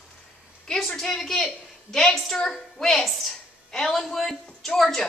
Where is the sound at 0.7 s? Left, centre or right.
Centre.